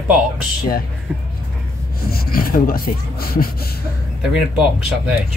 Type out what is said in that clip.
Box? Yeah. We've got to see. They're in a box up there.